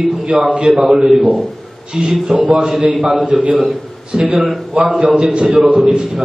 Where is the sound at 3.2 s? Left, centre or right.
Right.